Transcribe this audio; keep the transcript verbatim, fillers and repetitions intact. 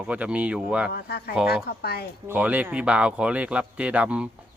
ก็จะมีอยู่ว่า อ๋อถ้าใคร ขอ ทักเข้าไป ขอเลขพี่บ่าว ขอเลขรับเจดำ